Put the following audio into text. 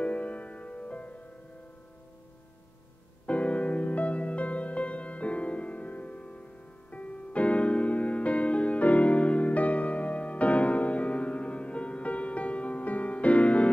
(no speech)